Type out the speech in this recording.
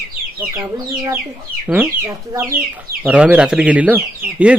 हं? परवा मी रात्री गेलेलो. ये.